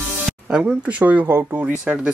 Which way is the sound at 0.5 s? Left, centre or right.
Centre.